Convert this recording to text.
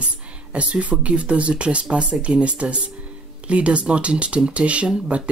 As we forgive those who trespass against us. Lead us not into temptation, but